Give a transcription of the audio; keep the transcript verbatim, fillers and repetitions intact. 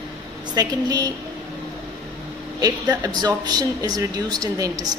Secondly, if the absorption is reduced in the intestine.